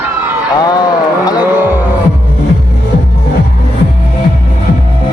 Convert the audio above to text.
ভালো।